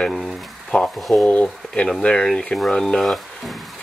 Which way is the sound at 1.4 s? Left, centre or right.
Centre.